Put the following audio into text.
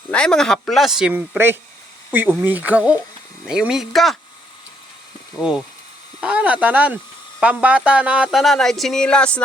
Naay mga haplas, siyempre. Uy, umiga oh. Naay umiga. Oh. Ana tanan. Pambata na tanan ay sinilas.